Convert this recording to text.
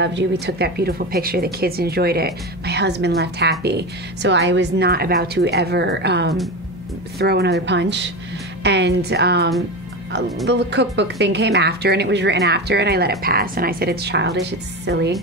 Loved you. We took that beautiful picture. The kids enjoyed it. My husband left happy. So I was not about to ever throw another punch. And the cookbook thing came after, and it was written after, and I let it pass. And I said, it's childish, it's silly.